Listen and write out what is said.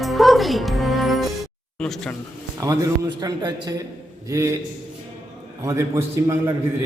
হুগলি। অনুষ্ঠান। আমাদের অনুষ্ঠানটা হচ্ছে যে আমাদের পশ্চিমবাংলার ভিতরে।